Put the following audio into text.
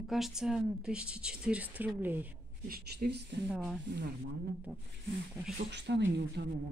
Мне кажется, 1400 рублей. 1400? Да. Нормально так. Мне кажется. Только штаны не утонула.